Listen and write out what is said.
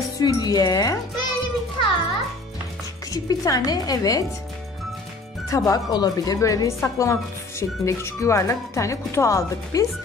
Fasulye. Böyle bir tabak. Küçük bir tane, evet. Tabak olabilir. Böyle bir saklama kutusu şeklinde küçük yuvarlak bir tane kutu aldık biz.